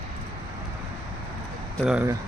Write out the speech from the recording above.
இது பாருங்க.